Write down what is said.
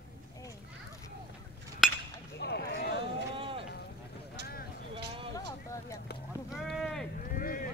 No, todavía no.